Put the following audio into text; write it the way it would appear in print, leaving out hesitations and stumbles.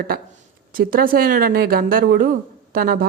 చిత్రసేనుడనే గంధర్వుడు తన